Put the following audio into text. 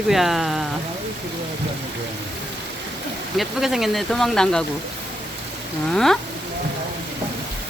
아이고야. 예쁘게 생겼네. 도망도 안 가고. 어?